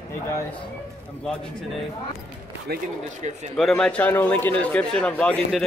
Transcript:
Hey guys, I'm vlogging today. Link in the description. Go to my channel, link in the description. I'm vlogging today.